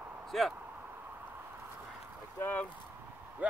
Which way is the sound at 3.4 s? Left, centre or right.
Right.